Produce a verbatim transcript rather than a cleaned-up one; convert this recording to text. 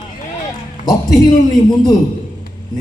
భక్తిహీనులు నీ ముందు.